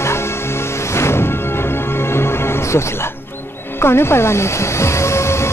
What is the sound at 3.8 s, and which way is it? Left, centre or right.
Speech, left.